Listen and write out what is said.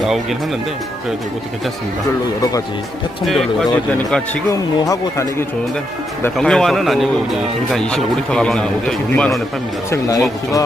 나오긴 하는데 그래도 이것도 괜찮습니다. 별로 여러 가지 패턴별로 여러 가지 되니까 지금 뭐 하고 다니기 좋은데 경량화는 아니고 굉장히 25리터 가방이 있는데 6만 원에 팝니다. 책 나이키가.